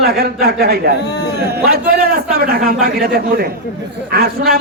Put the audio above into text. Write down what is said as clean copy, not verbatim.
লাখের টাকা খাই যায়। কয় তোর রাস্তা বেটা খাম বাকিটা দেখ মনে। আর শোনা।